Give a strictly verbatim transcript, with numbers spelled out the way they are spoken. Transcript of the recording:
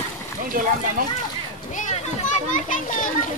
Nong jalan dah nong.